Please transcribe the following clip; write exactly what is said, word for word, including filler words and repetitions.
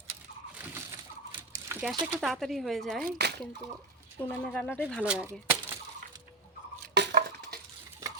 গ্যাসে একটু তাড়াতাড়ি হয়ে যায়, কিন্তু উনানে রান্নাটাই ভালো লাগে।